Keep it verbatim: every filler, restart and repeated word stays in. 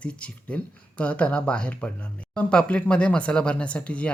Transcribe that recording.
चिकटेल, तळताना बाहेर पडणार नाही. पण पापलेटमध्ये मसाला भरण्यासाठी जी.